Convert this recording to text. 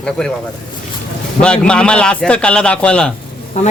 नको रे बाबा. बघ मामा लास्ट कला दाखवायला.